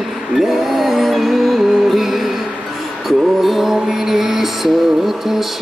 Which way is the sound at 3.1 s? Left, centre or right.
Centre.